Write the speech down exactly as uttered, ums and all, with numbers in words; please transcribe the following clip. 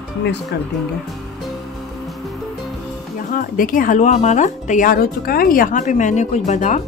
Mix कर देंगे। यहाँ देखिए हलवा हमारा तैयार हो चुका है। यहाँ पे मैंने कुछ बादाम।